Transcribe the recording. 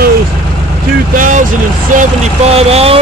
2,075 hours.